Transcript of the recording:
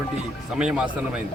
సమయం ఆసన్నమైంది.